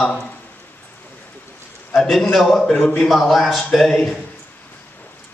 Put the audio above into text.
I didn't know it, but it would be my last day.